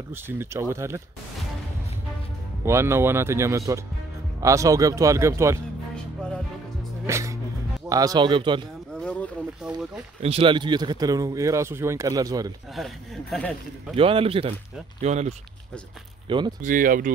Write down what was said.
እስቲ እንጫወታለን። ዋናው ዋናተኛ መጥቷል። አሳው ገብቷል ገብቷል። አሳው ገብቷል። በመሮጥ ነው የምታወቀው። እንሽላሊቱ እየተከተለው ነው። ይሄ ራሱ ሲዋኝ ቀላል ሰው አይደለም። የዋና ልብስ የት አለ? የዋና ልብስ የእውነት ጊዜ አብዱ።